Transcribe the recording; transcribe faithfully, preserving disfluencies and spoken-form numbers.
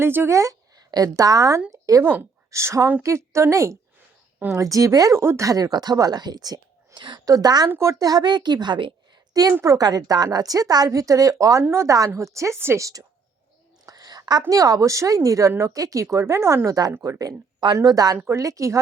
কলিযুগে দান এবং সংকীর্তনেই জীবের উদ্ধারের কথা বলা হয়েছে। তো দান করতে হবে কিভাবে? তিন প্রকারের দান আছে, তার ভিতরে অন্ন দান হচ্ছে শ্রেষ্ঠ। আপনি অবশ্যই নিরন্নকে কি করবেন? অন্ন দান করবেন। অন্ন দান করলে কি হবে?